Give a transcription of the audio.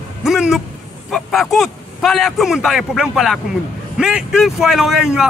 Nou menm nou pa kont, pale ak yon moun pa gen pwoblèm pou pale ak yon moun. Men, yn fwa lè yon reyinyon.